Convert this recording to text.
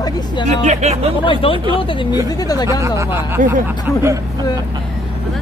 詐欺師だな。お前ドンキホーテで水出ただけなんだお前。こいつ。